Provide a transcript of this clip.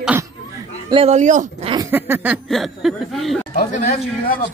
Le dolió. I was gonna ask you, you have a